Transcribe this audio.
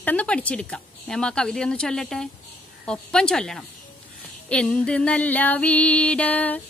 പെട്ടെന്ന് പഠിച്ചെടുക്കാം. മാം ആ കവിതയൊന്ന് ചൊല്ലട്ടെ, ഒപ്പം ചൊല്ലണം. എന്ത് നല്ല വീട്.